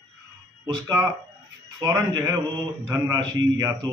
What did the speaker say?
उसका फौरन जो है वो धनराशि या तो।